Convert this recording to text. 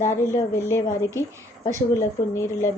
దారిలో వెళ్ళేవారికి, పశువులకు నీరు.